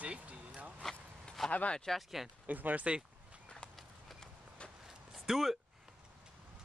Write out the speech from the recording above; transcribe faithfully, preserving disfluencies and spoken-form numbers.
Safety, you know? I have my trash can. Looks more safe. Let's do it!